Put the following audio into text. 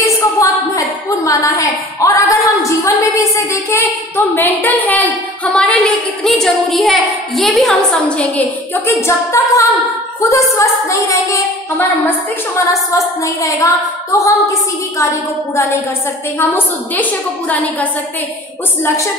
इसको बहुत महत्वपूर्ण माना है। और अगर हम जीवन में भी इसे देखें तो मेंटल हेल्थ हमारे लिए कितनी जरूरी है ये भी हम समझेंगे, क्योंकि जब तक हम खुद स्वस्थ नहीं रहेंगे, हमारा मस्तिष्क हमारा स्वस्थ नहीं रहेगा, तो हम किसी भी कार्य को पूरा नहीं कर सकते, हम उस उद्देश्य को पूरा नहीं कर सकते, उस लक्ष्य।